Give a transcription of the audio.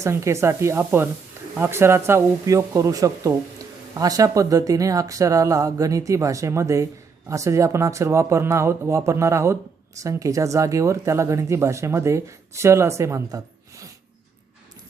संख्येसाठी आपण अक्षराचा उपयोग करू शकतो. अशा पद्धतीने अक्षराला गणिती भाषेमध्ये, असं जे आपण अक्षर वापरणार आहोत संख्येच्या जागेवर, त्याला गणिती भाषेमध्ये चल असे म्हणतात.